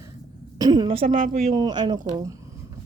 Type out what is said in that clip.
Masama po yung ano ko.